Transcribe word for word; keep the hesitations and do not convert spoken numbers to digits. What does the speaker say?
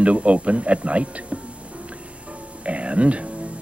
Open at night, and